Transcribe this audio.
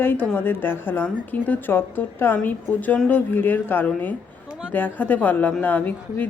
তোমাদের দেখালাম, কিন্তু চত্বরটা আমি প্রচণ্ড ভিড়ের কারণে দেখাতে পারলাম না। আমি খুবই।